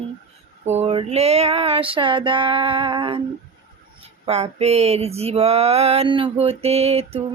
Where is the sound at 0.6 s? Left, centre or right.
Right.